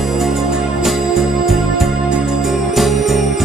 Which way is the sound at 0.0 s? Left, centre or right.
Centre.